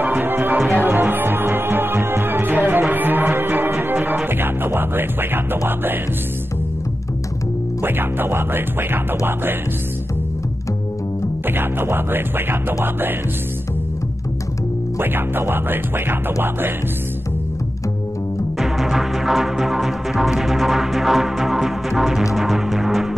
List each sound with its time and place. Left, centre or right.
0.0 s music: right
7.8 s music: right
11.4 s music: right
15.0 s music: right
18.6 s music: centre